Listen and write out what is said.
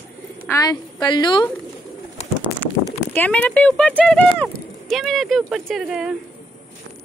आए कल्लू, कैमरा पे ऊपर चढ़ गया, कैमरा के ऊपर चढ़ गया।